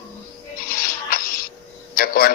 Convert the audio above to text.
แต่ก่อน